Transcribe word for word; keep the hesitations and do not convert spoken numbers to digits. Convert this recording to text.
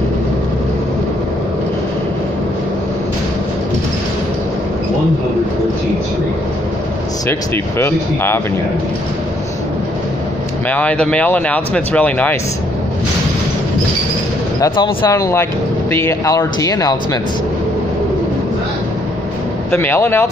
one hundred fourteenth Street. sixty-fifth Avenue. Avenue. Man, the mail announcement's really nice. That's almost sounding like the L R T announcements. The mail announcement.